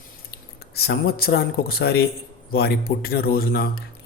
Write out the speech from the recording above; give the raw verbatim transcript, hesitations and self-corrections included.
సంవత్సరానికి ఒకసారి వారి పుట్టినరోజున.